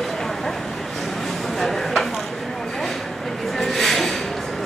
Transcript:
होता है, same quantity में होता है। फिर।